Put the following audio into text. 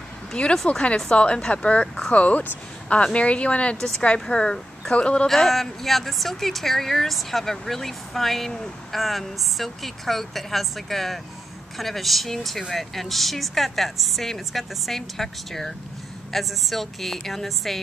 Beautiful kind of salt and pepper coat. Mary, do you want to describe her coat a little bit? Yeah, the Silky Terriers have a really fine silky coat that has like a kind of a sheen to it, and she's got that same, it's got the same texture as a Silky and the same